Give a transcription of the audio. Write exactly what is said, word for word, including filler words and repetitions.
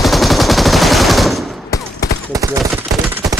Çok güzel sıktı.